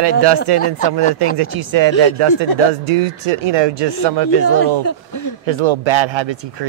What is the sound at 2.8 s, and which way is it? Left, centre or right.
Speech, right.